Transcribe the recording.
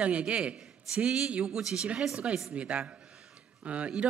장에게 제2 요구 지시를 할 수가 있습니다. 이런